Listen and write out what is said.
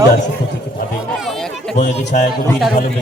প্রতীকী ভাবে বনের ছায়া গভীর ভালোবেসে।